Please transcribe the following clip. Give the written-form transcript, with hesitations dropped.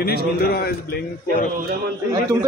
Dinesh Gundu Rao is blamed for. तुमकां.